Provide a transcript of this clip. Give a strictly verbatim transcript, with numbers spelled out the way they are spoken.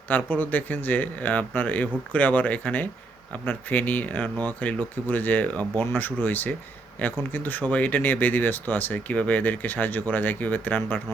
তারপরও দেখেন যে আপনার এ হুট করে আবার এখানে আপনার ফেনী, নোয়াখালী, লক্ষ্মীপুরে যে বন্যা শুরু হয়েছে, এখন কিন্তু সবাই এটা নিয়ে ব্যতিব্যস্ত আছে, কীভাবে এদেরকে সাহায্য করা যায়, কীভাবে ত্রাণ পাঠানো।